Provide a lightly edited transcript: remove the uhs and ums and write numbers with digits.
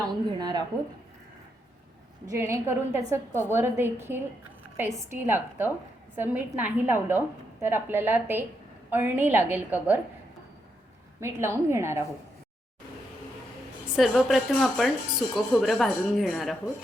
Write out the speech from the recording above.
लावून घेणार आहोत, जेणेकरून त्याचं कवर देखील टेस्टी लागतं. जर मीठ नाही लावलं तर आपल्याला ते अळणी लागेल कवर. मीठ लावून घेणार आहोत. सर्वप्रथम आपण सुकं खोबरं भाजून घेणार आहोत.